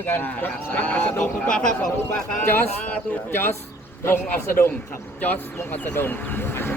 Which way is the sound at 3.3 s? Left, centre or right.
Left.